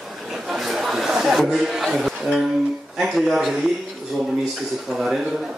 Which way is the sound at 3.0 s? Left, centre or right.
Centre.